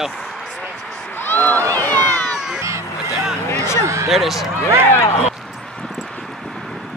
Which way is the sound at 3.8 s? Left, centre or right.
Right.